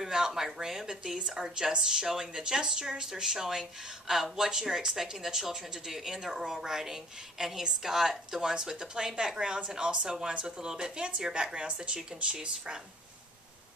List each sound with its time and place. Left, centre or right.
0.0 s speech: centre